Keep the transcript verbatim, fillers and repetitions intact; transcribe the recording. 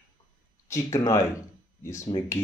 चिकनाई, जिसमें घी।